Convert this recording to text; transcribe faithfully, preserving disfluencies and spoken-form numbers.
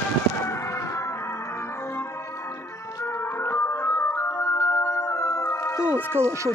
Кто сказал, что?